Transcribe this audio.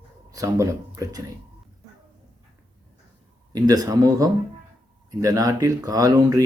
சம்பளம் பிரச்சனை. இந்த சமூகம் இந்த நாட்டில் காலூன்றி.